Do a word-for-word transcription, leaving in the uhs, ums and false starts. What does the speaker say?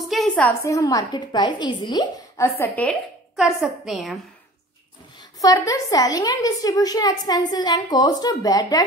उसके हिसाब से हम market price easily ascertain कर सकते हैं। Further, selling and distribution expenses and cost of bad debt.